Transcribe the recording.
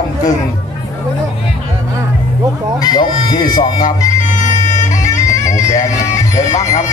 กึ่ง ยกที่สองครับ มุมแดงเดินบ้างครับ